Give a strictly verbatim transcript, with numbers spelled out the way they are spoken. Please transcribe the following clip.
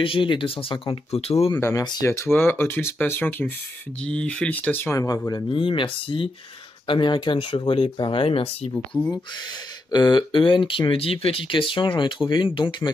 G G les deux cent cinquante poteaux, bah merci à toi. Hot Wheels Passion qui me dit félicitations et bravo l'ami, merci. American Chevrolet pareil, merci beaucoup. Euh, E N qui me dit petite question, j'en ai trouvé une, donc ma